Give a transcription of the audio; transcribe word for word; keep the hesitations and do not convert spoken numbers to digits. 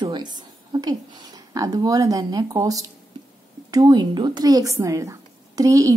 Two x. Okay, അതുപോലെ തന്നെ cos two into three x എന്ന് എഴുതാം. ത്രീ.